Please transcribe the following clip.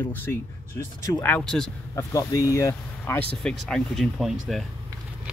Middle seat. So just the two outers, I've got the Isofix anchoraging points there.